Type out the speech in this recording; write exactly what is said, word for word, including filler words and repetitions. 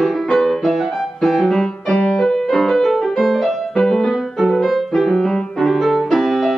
(no speech)